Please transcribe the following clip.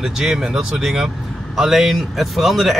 De gym en dat soort dingen. Alleen het veranderde.